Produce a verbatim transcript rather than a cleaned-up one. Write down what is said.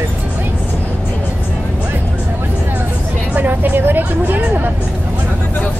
Bueno, los tenedores que murieron nomás.